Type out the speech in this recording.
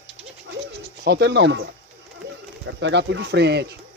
Solta ele não, meu brother. Quero pegar tudo de frente.